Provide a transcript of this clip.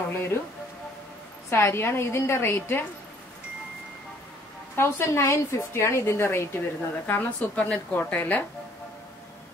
ഉള്ളൊരു സാരിയാണ്. ഇതിന്റെ റേറ്റ് 1950 ആണ് ഇതിന്റെ റേറ്റ് വരുന്നത്. കാരണം സൂപ്പർ നെറ്റ് കോട്ടയില്.